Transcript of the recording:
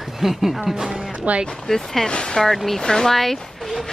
Oh, yeah. Like, this tent scarred me for life.